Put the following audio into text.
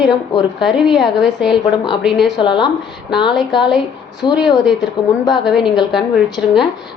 ஒரு கருவியாகவே செயல்படும் அப்படின்னே சொல்லலாம். நாளை காலை சூரிய உதயத்திற்கு முன்பாகவே நீங்கள் கண் விழிச்சிருங்க.